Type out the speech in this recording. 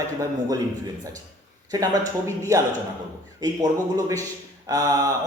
কীভাবে মুঘল ইনফ্লুয়েন্স আছে, সেটা আমরা ছবি দিয়ে আলোচনা করব। এই পর্বগুলো বেশ।